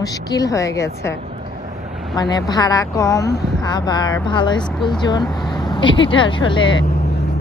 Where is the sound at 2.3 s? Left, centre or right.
Centre.